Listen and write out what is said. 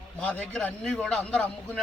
మా దగ్గర అన్నీ కూడా అందరూ అమ్ముకునే.